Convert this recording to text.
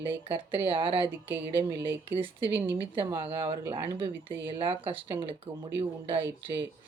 கர்த்தரை ஆராதிக்க இடமில்லை. கிறிஸ்துவின் நிமித்தமாக அவர்கள் அனுபவித்த எல்லா கஷ்டங்களுக்கும் முடிவு உண்டாயிற்று.